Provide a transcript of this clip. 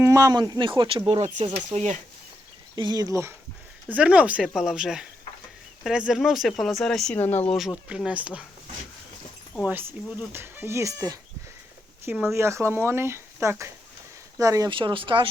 Мамонт не хоче боротися за своє їдло. Зерно всипала вже. Зерно всипала, зараз сіно наложу, от принесла. Ось, і будуть їсти. Ті малі ахламони. Так, зараз я все розкажу.